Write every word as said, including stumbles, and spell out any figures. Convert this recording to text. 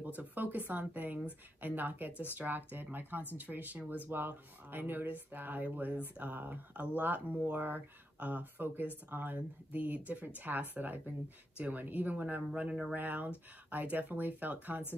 To focus on things and not get distracted. My concentration was well. I noticed that I was uh, a lot more uh, focused on the different tasks that I've been doing. Even when I'm running around, I definitely felt concentrated.